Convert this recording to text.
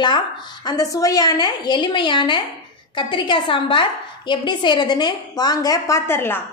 அந்த சுவையான எளிமையான கத்திரிக்காய் சாம்பார் எப்படி செய்கிறதுன்னு வாங்க பார்த்துடலாம்.